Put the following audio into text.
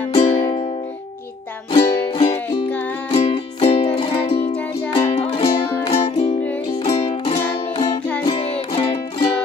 Kita merdeka setelah dijajah oleh orang Inggris. Kamikaze dan.